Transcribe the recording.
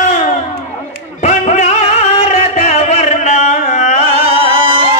ಬಂಗಾರದ ವರ್ಣ.